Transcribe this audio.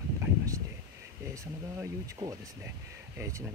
ありまして、真田雄一公はですね、ちなみ